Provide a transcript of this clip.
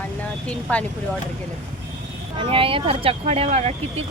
आणि तीन पाणीपुरी ऑर्डर केले. आणि ह्या थरच्या खोड्या बघा किती.